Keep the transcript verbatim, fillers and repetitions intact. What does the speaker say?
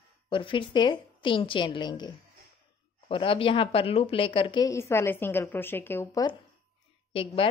और फिर से तीन चेन लेंगे। और अब यहाँ पर लूप लेकर के इस वाले सिंगल क्रोशे के ऊपर एक बार।